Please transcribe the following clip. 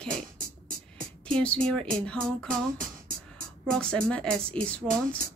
Teams Mirror in Hong Kong works as much as it wants.